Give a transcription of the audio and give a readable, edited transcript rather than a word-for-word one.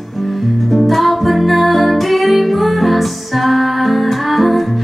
Tak pernah diri merasa.